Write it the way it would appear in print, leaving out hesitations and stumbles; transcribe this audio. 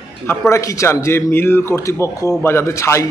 আপনারা কি চান যে মিল কর্তৃপক্ষ বা যাদের ছাই?